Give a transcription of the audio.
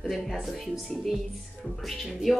But then it has a few CDs from Christian Dior.